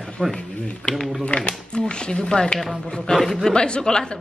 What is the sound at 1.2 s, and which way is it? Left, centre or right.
Speech, left.